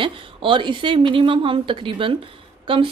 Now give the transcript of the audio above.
और इसे मिनिमम हम तकरीबन कम।